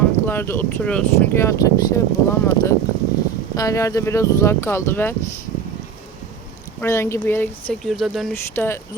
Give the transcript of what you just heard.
Banklarda oturuyoruz çünkü yapacak bir şey bulamadık. Her yerde biraz uzak kaldı ve herhangi bir yere gitsek yurda dönüşte.